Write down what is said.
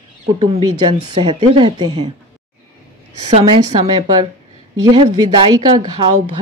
कुटुंबी जन सहते रहते हैं। समय समय पर यह विदाई का घाव।